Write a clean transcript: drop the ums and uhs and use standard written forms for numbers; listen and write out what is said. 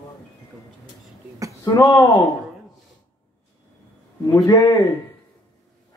सुनो, मुझे।